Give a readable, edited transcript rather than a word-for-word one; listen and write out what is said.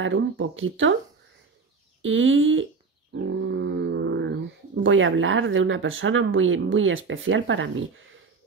Un poquito y voy a hablar de una persona muy, muy especial para mí.